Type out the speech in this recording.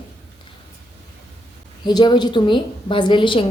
ह्याच्याऐवजी तुम्ही भाजलेले शेंगदाणे.